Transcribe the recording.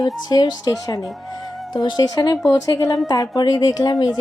হচ্ছে স্টেশনে। তো স্টেশনে পৌঁছে গেলাম, তারপরেই দেখলাম এই যে।